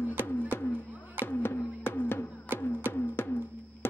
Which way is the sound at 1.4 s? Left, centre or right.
Left.